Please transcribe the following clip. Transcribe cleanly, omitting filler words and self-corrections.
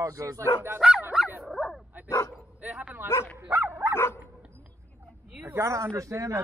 She's like, that's the time to get her. I think. It happened last time too. I gotta understand that.